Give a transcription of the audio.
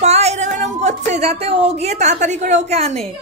পা এরম এরম করছে যাতে ও গিয়ে তাড়াতাড়ি করে ওকে আনে।